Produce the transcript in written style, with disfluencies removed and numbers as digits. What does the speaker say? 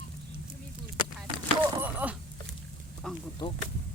โอ้โอ้โอ้กล้องกูตก